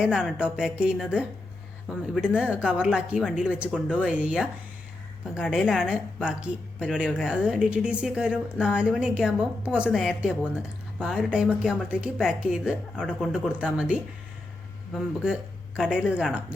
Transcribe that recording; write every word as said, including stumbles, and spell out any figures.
നിന്നാണ് കേട്ടോ പാക്ക് ചെയ്യുന്നത്. അപ്പം ഇവിടുന്ന് കവറിലാക്കി വണ്ടിയിൽ വെച്ച് കൊണ്ടുപോവുക ചെയ്യുക. അപ്പം കടയിലാണ് ബാക്കി പരിപാടികളൊക്കെ. അത് D T D C ഒക്കെ ഒരു നാല് മണിയൊക്കെ ആകുമ്പോൾ, ഇപ്പോൾ കുറച്ച് നേരത്തെയാണ് പോകുന്നത്. അപ്പോൾ ആ ഒരു ടൈമൊക്കെ ആകുമ്പോഴത്തേക്ക് പാക്ക് ചെയ്ത് അവിടെ കൊണ്ട് കൊടുത്താൽ മതി. അപ്പം നമുക്ക് കടയിൽ ഇത് കാണാം.